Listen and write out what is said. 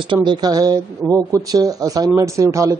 System देखा है, वो कुछ असाइनमेंट से उठा लेते।